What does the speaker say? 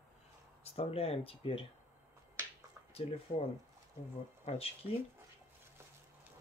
Вставляем теперь телефон в очки.